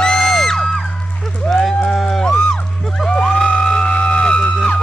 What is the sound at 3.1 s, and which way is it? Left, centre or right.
Music, centre.